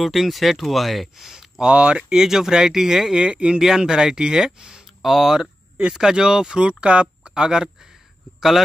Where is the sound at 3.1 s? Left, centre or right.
Right.